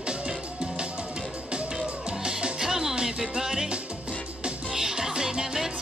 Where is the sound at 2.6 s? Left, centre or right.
Centre.